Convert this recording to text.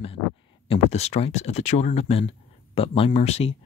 Men, and with the stripes of the children of men, but my mercy.